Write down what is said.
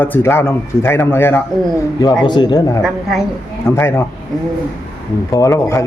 ซื้อลาวนำ ซื้อไทยนำเนาะยายเนาะ อย่าว่าบ่ซื้อเด้อนะครับ นำไทย นำไทยเนาะ เพราะว่าเราบอกคัก